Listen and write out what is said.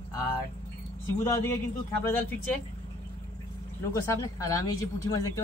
আর শিবুদা ওদিকে কিন্তু খেপড়া জাল ফিকছে নৌকোর সামনে, আর আমি এই যে পুঁটি মাছ দেখতে।